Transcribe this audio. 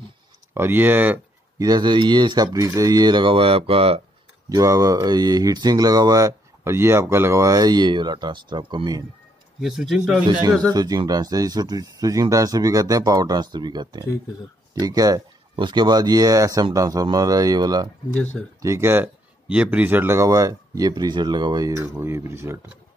और ये इधर से ये इसका प्रीसेट ये लगा हुआ है आपका, जो आप ये हीट सिंक लगा हुआ है, और ये आपका लगा हुआ है ये वाला ट्रांजिस्टर आपका मेन। ये switching transistor sir? Switching transistor, इसे स्विचिंग ट्रांजिस्टर भी कहते हैं, पावर ट्रांजिस्टर भी कहते हैं। ठीक है सर। ठीक है, उसके बाद ये SM transformer है ये वाला। जी सर। ठीक है, ये प्रीसेट लगा हुआ है, ये प्रीसेट लगा हुआ है, ये देखो ये प्रीसेट।